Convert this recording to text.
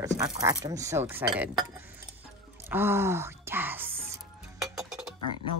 It's not cracked. I'm so excited. Oh, yes. All right, now.